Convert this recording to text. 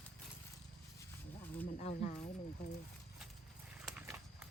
เอามันเอาหลายมันค่อย